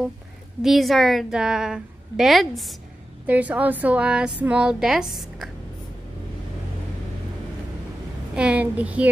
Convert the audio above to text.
These are the beds. There's also a small desk. And here.